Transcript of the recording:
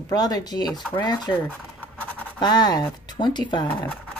Brother GA Scratcher, 525.